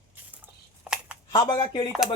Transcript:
हा बघा केळीचा.